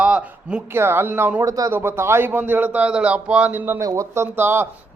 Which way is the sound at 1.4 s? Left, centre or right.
Right.